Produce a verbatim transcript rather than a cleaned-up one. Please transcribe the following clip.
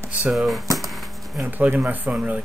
So I'm gonna plug in my phone really